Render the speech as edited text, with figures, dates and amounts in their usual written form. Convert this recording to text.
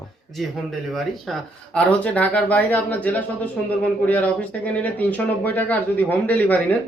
জি, home delivery. আর হচ্ছে ঢাকার বাইরে আপনার জেলা সদর সুন্দরবন কুরিয়ার অফিস থেকে নিলে 390 টাকা, আর যদি হোম ডেলিভারি নেন।